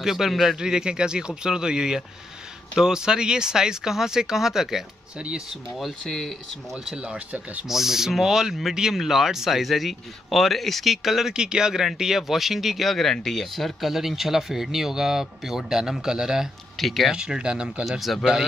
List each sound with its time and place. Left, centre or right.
0.0 s speech: centre
0.6 s speech: centre
6.0 s speech: centre
7.0 s speech: right
7.6 s speech: centre
16.7 s speech: centre
17.1 s speech: centre
17.8 s speech: centre